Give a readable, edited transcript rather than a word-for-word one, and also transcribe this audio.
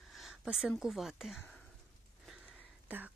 Пасинкувати. Так.